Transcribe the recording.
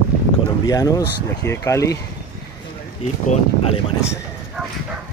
Colombianos de aquí de Cali y con alemanes.